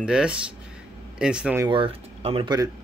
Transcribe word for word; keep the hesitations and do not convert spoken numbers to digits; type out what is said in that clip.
This instantly worked. I'm gonna put it.